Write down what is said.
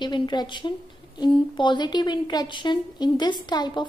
Interaction. In positive interaction, in this type of